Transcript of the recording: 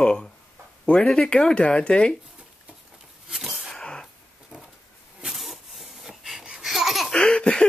Where did it go, Dante?